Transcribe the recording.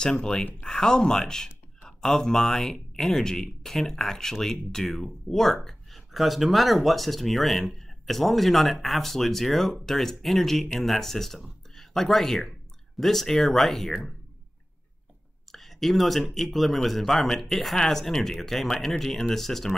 Simply, how much of my energy can actually do work? Because no matter what system you're in, as long as you're not at absolute zero, there is energy in that system. Like right here, this air right here, even though it's in equilibrium with the environment, it has energy, okay? My energy in this system